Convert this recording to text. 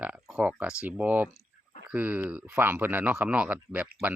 ก็คอกก็สิบ่คือฟาร์มเพิ่นน่ะเนาะครับเนาะก็แบบบ้าน